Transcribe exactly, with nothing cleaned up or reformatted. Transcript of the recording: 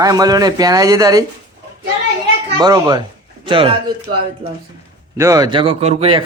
કાંઈ મળ્યો નહીં. પેન આવી જઈ તારી, બરોબર. ચલો, જો જગો કરું.